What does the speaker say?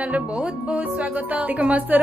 ବହୁତ ବହୁତ ସ୍ୱାଗତ। କାର୍ତ୍ତିକ ମାସର।